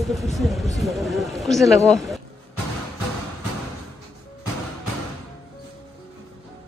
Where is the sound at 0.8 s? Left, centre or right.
Centre.